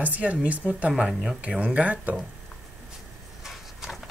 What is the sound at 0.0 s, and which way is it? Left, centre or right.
Speech, right.